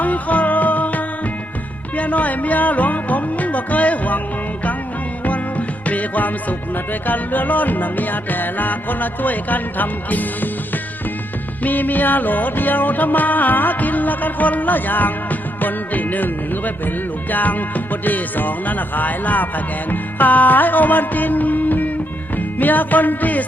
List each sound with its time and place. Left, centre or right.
0.0 s music: left
5.2 s music: left
11.6 s music: left